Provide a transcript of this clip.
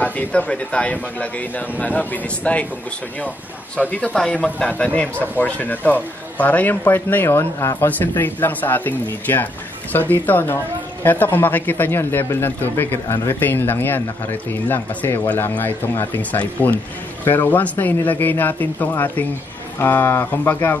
Dito pwede tayo maglagay ng binistay kung gusto nyo. So dito tayo magtatanim sa portion na to. Para yung part na yon, concentrate lang sa ating media. So dito, no, eto kung makikita nyo ang level ng tubig, retain lang yan, naka-retain lang kasi wala nga itong ating siphon. Pero once na inilagay natin tong ating, kumbaga,